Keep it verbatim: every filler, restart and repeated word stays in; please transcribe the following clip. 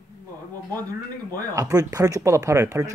뭐, 뭐, 뭐 누르는 게 뭐예요? 앞으로 팔을 쭉 뻗어, 팔을 팔을 쭉.